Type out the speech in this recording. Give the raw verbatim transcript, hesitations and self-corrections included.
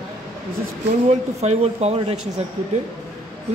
This is twelve volt to five volt power reduction circuit.